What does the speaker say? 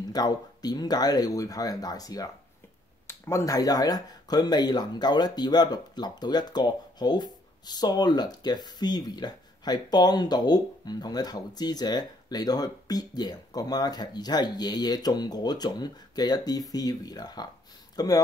究點解你會跑贏大市㗎啦。問題就係咧，佢未能夠咧 develop 立到一個好 solid 嘅 theory 咧，係幫到唔同嘅投資者嚟到去必贏個 market，而且係嘢嘢中嗰種嘅一啲 theory 啦嚇。咁樣。